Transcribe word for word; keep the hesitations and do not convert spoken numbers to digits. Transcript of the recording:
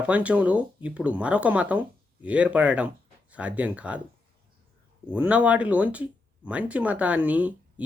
ప్రపంచంలో ఇప్పుడు మరొక మతం ఏర్పడటం సాధ్యం కాదు. ఉన్నవాటిలోంచి మంచి మతాన్ని.